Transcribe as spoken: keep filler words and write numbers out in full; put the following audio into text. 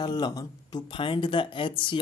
Learn to find the H C.